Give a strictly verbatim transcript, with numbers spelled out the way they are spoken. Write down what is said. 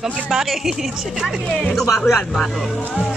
Complete package. Ito baso yan, baso.